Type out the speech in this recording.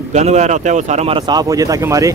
गंद वगैरह होता है वो सारा हमारा साफ़ हो जाए, ताकि हमारे।